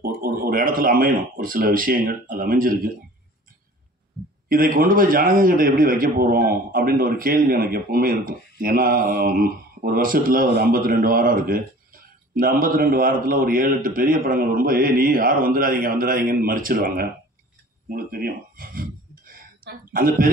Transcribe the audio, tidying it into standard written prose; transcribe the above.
ஒரு இடத்துல அமையணும். ஒரு சில விஷயங்கள் அது அமைஞ்சிருக்கு. இதை கொண்டு போய் ஜனங்கக்கிட்ட எப்படி வைக்க போகிறோம் அப்படின்ற ஒரு கேள்வி எனக்கு எப்பவுமே இருக்கும். ஏன்னா ஒரு வருஷத்தில் ஒரு 52 வாரம் இருக்குது. இந்த 52 வாரத்தில் ஒரு 7-8 பெரிய படங்கள் வரும்போது, ஏ நீ யாரும் வந்துடாதீங்க வந்துடாதீங்கன்னு மறிச்சிருவாங்க. உங்களுக்கு தெரியும். அந்த பெரிய